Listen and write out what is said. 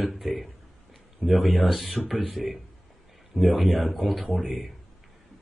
Jeter, ne rien soupeser, ne rien contrôler.